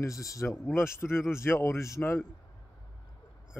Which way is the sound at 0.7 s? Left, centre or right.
Left.